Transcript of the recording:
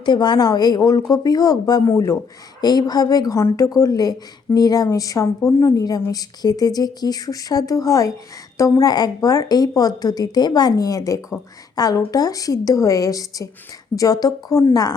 বানাও, এই ওলকপি হোক বা মূলো, এইভাবে ঘন্ট করলে নিরামিষ, সম্পূর্ণ নিরামিষ খেতে যে কী সুস্বাদু হয়, তোমরা একবার এই পদ্ধতিতে বানিয়ে দেখো। আলুটা সিদ্ধ হয়ে এসছে। যতক্ষণ না।